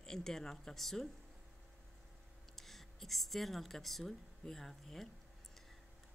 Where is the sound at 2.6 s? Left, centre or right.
Centre.